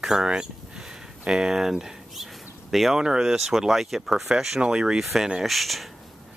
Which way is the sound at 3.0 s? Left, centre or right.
Centre.